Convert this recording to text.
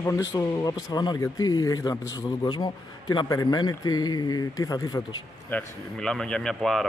Προπονητής του ΑΠΟ Στεφανάρια, τι έχετε να πείτε σε αυτόν τον κόσμο, τι να περιμένει, τι θα δει φέτος; Εντάξει, μιλάμε για μια πάρα